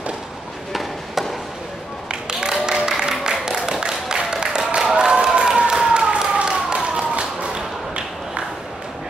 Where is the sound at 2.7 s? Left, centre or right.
Centre.